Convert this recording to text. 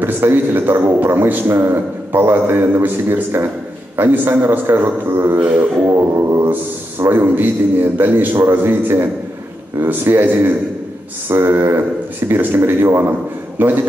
Представители торгово-промышленной палаты Новосибирска. Они сами расскажут о своем видении дальнейшего развития связи с сибирским регионом. Ну а теперь